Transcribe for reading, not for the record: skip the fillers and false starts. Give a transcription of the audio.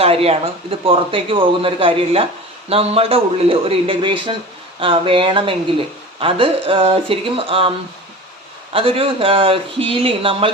കാര്യമാണ്. ഇത് പുറത്തേക്ക് പോകുന്നൊരു കാര്യമല്ല. നമ്മളുടെ ഉള്ളിൽ ഒരു ഇൻ്റഗ്രേഷൻ വേണമെങ്കിൽ അത് ശരിക്കും അതൊരു ഹീലിംഗ്, നമ്മളുടെ.